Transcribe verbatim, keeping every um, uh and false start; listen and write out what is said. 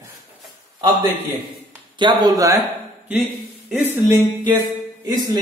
अब देखिए क्या बोल रहा है कि इस लिंक के इस।